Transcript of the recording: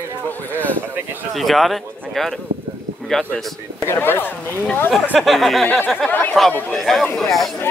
You got it? I got it. We got this. I gotta break some knees. We probably have this.